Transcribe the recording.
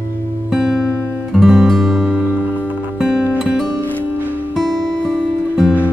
(no speech)